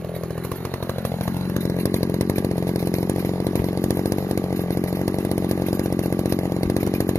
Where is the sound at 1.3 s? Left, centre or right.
Left.